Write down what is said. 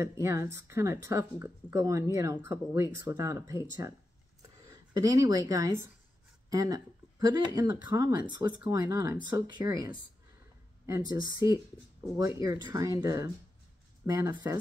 But yeah, it's kind of tough going, you know, a couple weeks without a paycheck. But anyway, guys, and put it in the comments what's going on. I'm so curious. And just see what you're trying to manifest.